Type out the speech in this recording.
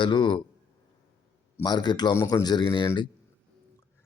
మార్కెట్లో అమ్మకం జరిగినాయండి.